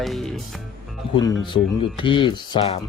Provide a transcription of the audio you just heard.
หุ่นสูงอยู่ที่